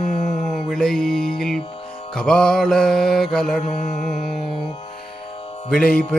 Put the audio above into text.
விளையில் கபால கலனு விளை.